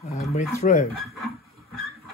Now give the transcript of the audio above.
And we're through.